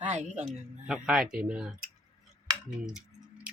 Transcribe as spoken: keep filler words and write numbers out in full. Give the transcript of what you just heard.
พายคือกันนั่นล่ะ รักพายติแม่อืม